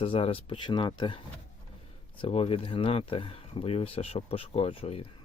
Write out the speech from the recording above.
Зараз починати це відгинати, боюся, що пошкоджу.